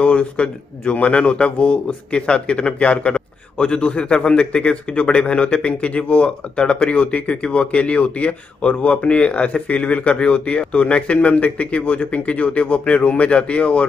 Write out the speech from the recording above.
और उसका जो मनन होता है वो उसके साथ कितना प्यार कर रहा है। और जो दूसरी तरफ हम देखते हैं कि उसकी जो बड़े बहन होते हैं पिंकी जी, वो तड़प रही होती है क्योंकि वो अकेली होती है और वो अपनी ऐसे फील वील कर रही होती है। तो नेक्स्ट सीन में हम देखते हैं कि वो जो पिंकी जी होती है वो अपने रूम में जाती है और।